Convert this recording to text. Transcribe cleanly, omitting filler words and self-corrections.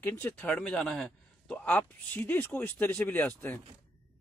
से थर्ड में जाना है तो आप सीधे इसको इस तरह से भी ले आ सकते हैं।